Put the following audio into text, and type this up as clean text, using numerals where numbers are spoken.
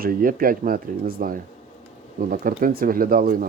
Є 5 метрів, не знаю. Ну, на картинці виглядало інакше.